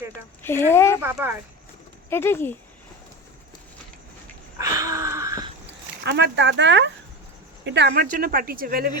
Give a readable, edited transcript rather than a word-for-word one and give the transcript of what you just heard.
এটা হ্যাঁ। বাবার। এটা কি? আমার দাদা এটা আমার জন্য পাঠিয়েছে।